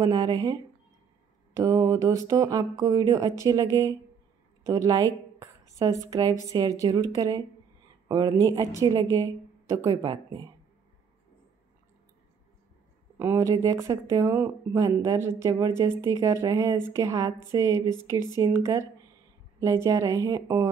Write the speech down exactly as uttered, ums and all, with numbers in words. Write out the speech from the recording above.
बना रहे हैं। तो दोस्तों, आपको वीडियो अच्छी लगे तो like, subscribe, share ज़रूर करें और नहीं अच्छी लगे तो कोई बात नहीं। और ये देख सकते हो बंदर ज़बरदस्ती कर रहे हैं, इसके हाथ से बिस्किट छीन कर ले जा रहे हैं। और।